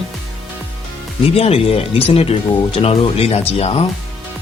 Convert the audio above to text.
နည်းပြတွေရဲ့နည်းစနစ်တွေကိုကျွန်တော်တို့လေ့လာကြည့်ရအောင်။